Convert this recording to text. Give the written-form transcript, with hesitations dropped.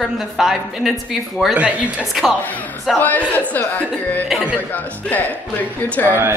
From the 5 minutes before that you just called me. So why is that so accurate? Oh my gosh. Okay, Luke, your turn. All right.